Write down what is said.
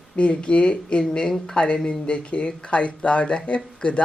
Bilgi, ilmin kalemindeki kayıtlarda hep gıda.